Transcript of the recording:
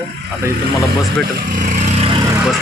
आता इथून मला बस भेटेल. बस.